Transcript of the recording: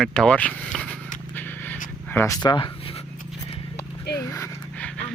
Tower, রাস্তা। এই।